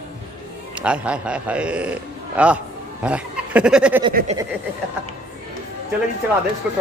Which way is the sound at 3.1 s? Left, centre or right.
Centre.